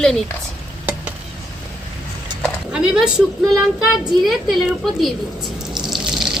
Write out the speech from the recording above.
তুলে নিচ্ছি। আমি এবার শুকনো লঙ্কা জিরে তেলের উপর দিয়ে দিচ্ছি।